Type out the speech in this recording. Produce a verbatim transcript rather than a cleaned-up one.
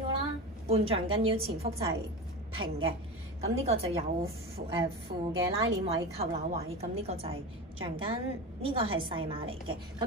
啦，半橡筋腰，前幅就係平嘅。咁呢個就有附誒附嘅拉鏈位、扣紐位，咁呢個就係橡筋，呢個係細碼嚟嘅。咁。